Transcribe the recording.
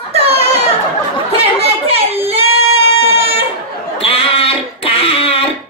Кэмэ кэллэ! Кар, кар.